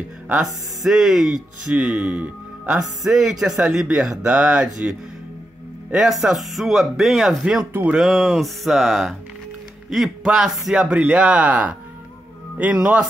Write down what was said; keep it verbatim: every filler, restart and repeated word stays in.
Aceite, aceite essa liberdade, essa sua bem-aventurança e passe a brilhar em nossa.